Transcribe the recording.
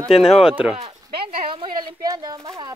Tiene otro. Venga, vamos a ir a limpiar, donde vamos a